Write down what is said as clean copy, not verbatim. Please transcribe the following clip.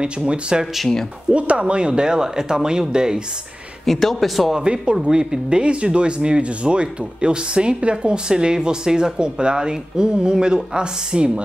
Muito certinha. O tamanho dela é tamanho 10. Então, pessoal, a VaporGrip desde 2018, eu sempre aconselhei vocês a comprarem um número acima.